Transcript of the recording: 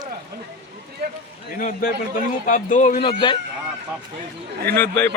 વિનોદભાઈ, પણ તમે હું પાપ ધોવો વિનોદભાઈ? વિનોદભાઈ.